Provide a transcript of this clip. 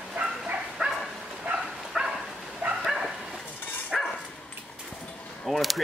I want to create.